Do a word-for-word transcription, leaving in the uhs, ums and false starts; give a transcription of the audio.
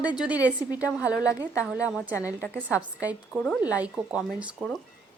যদি রেসিপিটা ভালো লাগে তাহলে আমার চ্যানেলটাকে সাবস্ক্রাইব করো, লাইক ও কমেন্টস করো।